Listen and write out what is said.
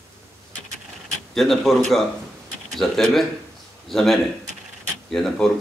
Jedna poruka za tebe, za mene. Jedna poruka.